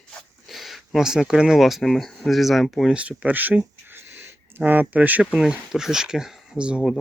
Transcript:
Власне, кореневласний ми зрізаємо повністю перший, а перещеплений трошечки згодом.